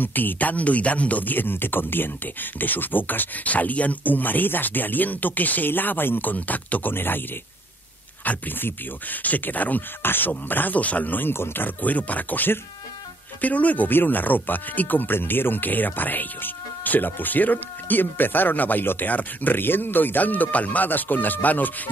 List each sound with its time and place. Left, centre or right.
0.0 s speech: left